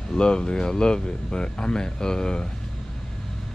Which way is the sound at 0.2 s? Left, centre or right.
Centre.